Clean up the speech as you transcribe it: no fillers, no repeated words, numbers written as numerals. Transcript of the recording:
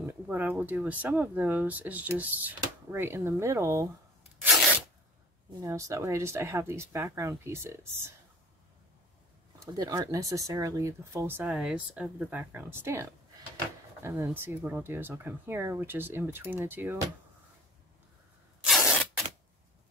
What I will do with some of those is just right in the middle, you know, so that way I have these background pieces that aren't necessarily the full size of the background stamp. And then see what I'll do is I'll come here, which is in between the two.